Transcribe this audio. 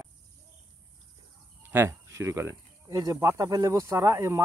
হ্যাঁ, শুরু করেন। এই যে বাতাবি লেবুর চারা, এই।